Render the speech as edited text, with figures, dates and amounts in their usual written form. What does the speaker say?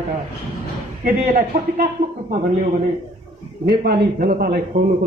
यदि यसलाई प्रतीकात्मक रूपमा भन्ने हो भने नेपाली जनतालाई खुवाउनुको।